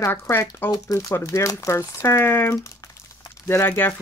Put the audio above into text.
I cracked open for the very first time that I got from